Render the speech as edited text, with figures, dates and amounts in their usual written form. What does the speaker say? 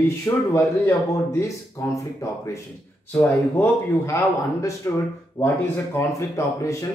We should worry about these conflict operations. So I hope you have understood what is a conflict operation.